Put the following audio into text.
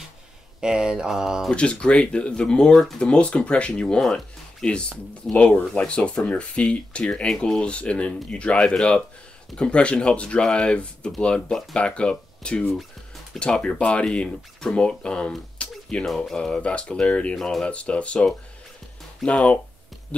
And which is great. The most compression you want is lower, like so from your feet to your ankles, and then you drive it up. The compression helps drive the blood back up to the top of your body and promote vascularity and all that stuff. So now the